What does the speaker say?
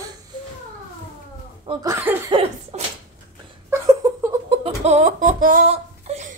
Oh God.